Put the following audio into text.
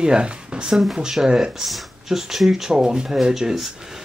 Here, simple shapes, just two-tone pages.